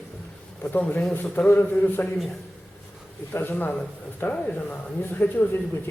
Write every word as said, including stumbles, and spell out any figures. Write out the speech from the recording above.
Потом женился второй раз в Иерусалиме. И та жена, вторая жена, не захотела здесь быть.